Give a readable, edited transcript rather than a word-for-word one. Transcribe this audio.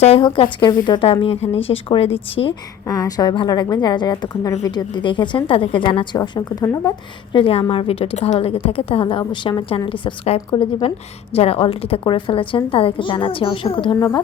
যাই হোক, আজকের ভিডিওটা আমি এখানেই শেষ করে দিচ্ছি। সবাই ভালো রাখবেন। যারা যারা এতক্ষণ ধরে ভিডিওটি দেখেছেন তাদেরকে জানাচ্ছি অসংখ্য ধন্যবাদ। যদি আমার ভিডিওটি ভালো লেগে থাকে তাহলে অবশ্যই আমার চ্যানেলটি সাবস্ক্রাইব করে দিবেন। যারা অলরেডি তা করে ফেলেছেন তাদেরকে জানাচ্ছি অসংখ্য ধন্যবাদ।